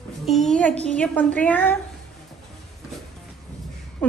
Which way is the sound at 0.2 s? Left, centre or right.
Centre.